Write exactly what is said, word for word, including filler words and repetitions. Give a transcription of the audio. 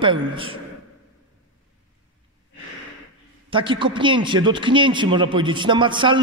Pełnić. Takie kopnięcie, dotknięcie, można powiedzieć, namacalne.